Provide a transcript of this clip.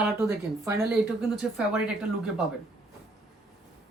কালারটাও দেখেন, ফাইনালি এটাও কিন্তু হচ্ছে ফেভারিট একটা লুকে পাবেন।